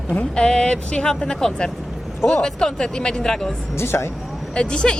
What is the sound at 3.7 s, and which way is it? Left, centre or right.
Speech, left.